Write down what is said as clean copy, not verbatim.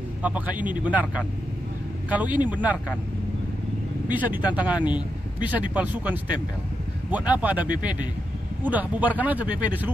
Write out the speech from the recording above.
Apakah ini dibenarkan? Kalau ini benarkan, bisa ditantangani, bisa dipalsukan stempel. Buat apa ada BPD? Udah, bubarkan aja BPD.